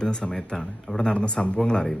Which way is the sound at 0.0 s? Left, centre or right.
Centre.